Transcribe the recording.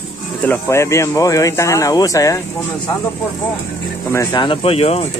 Y te los puedes bien vos, y hoy están en la USA ya. Comenzando por vos. Comenzando por yo.